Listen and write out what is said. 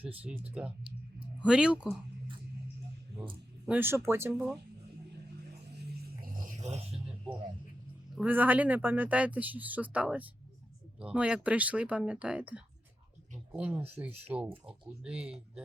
Щось рідке. Горілку? Да. Ну і що потім було? Дальше не помню. Ви взагалі не пам'ятаєте, що сталося? Да. Ну, як прийшли, пам'ятаєте? Ну, помню, що йшов, а куди, де.